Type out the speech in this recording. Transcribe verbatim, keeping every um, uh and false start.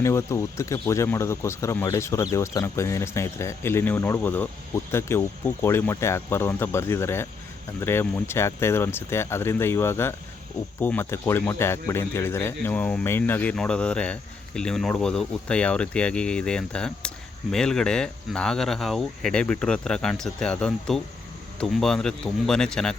ಇವತ್ತು ಹುತ್ತಕ್ಕೆ ಪೂಜೆ ಮಾಡೋದಕ್ಕೋಸ್ಕರ ಮರುಡೇಶ್ವರ ದೇವಸ್ಥಾನಕ್ಕೆ ಬಂದಿದ್ದೀನಿ ಸ್ನೇಹಿತರೆ. ಇಲ್ಲಿ ನೀವು ನೋಡ್ಬೋದು, ಹುತ್ತಕ್ಕೆ ಉಪ್ಪು ಕೋಳಿ ಮೊಟ್ಟೆ ಹಾಕ್ಬಾರ್ದು ಅಂತ ಬರೆದಿದ್ದಾರೆ. ಅಂದರೆ ಮುಂಚೆ ಹಾಕ್ತಾಯಿದ್ರು ಅನಿಸುತ್ತೆ, ಅದರಿಂದ ಇವಾಗ ಉಪ್ಪು ಮತ್ತು ಕೋಳಿ ಮೊಟ್ಟೆ ಹಾಕ್ಬೇಡಿ ಅಂತ ಹೇಳಿದ್ದಾರೆ. ನೀವು ಮೇಯ್ನಾಗಿ ನೋಡೋದಾದರೆ ಇಲ್ಲಿ ನೀವು ನೋಡ್ಬೋದು ಹುತ್ತ ಯಾವ ರೀತಿಯಾಗಿ ಇದೆ ಅಂತ. ಮೇಲ್ಗಡೆ ನಾಗರ ಹಾವು ಹೆಡೆ ಬಿಟ್ಟಿರೋ ಥರ ಕಾಣಿಸುತ್ತೆ. ಅದಂತೂ ತುಂಬ ಅಂದರೆ ತುಂಬಾ ಚೆನ್ನಾಗಿ.